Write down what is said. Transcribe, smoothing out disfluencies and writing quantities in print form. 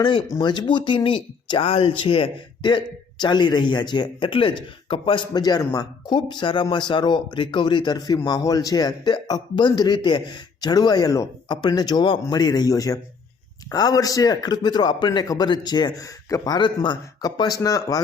મજબૂતીની ચાલ છે તે ચાલી રહ્યા છે. એટલે જ કપાસ બજારમાં ખૂબ સારામાં સારો રિકવરી તરફી માહોલ છે તે અકબંધ રીતે જળવાયેલો આપણને જોવા મળી રહ્યો છે. આ વર્ષે ખેડૂત મિત્રો, આપણને ખબર જ છે કે ભારતમાં કપાસના